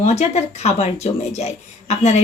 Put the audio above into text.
মজাদার খাবার জমে যায়। আপনারা।